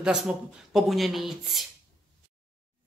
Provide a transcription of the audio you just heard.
Da smo pobunjenici.